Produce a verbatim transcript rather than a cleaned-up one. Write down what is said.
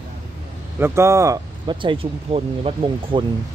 แล้วก็วัดชัยชุมพลวัดมงคล